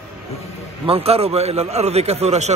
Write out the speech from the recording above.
من قرب إلى الأرض كثر شره.